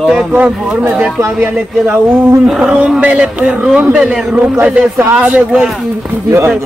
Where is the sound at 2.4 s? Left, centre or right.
Centre.